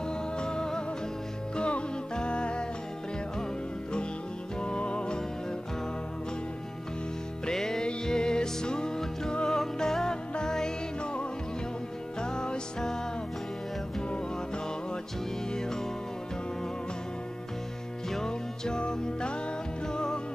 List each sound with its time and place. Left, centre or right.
0.0 s music: left
4.6 s music: left
7.5 s music: centre
12.2 s music: centre
15.5 s music: centre
18.1 s music: centre